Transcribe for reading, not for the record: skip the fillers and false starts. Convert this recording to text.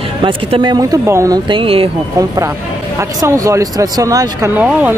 Mas que também é muito bom, não tem erro comprar. Aqui são os óleos tradicionais de canola, né?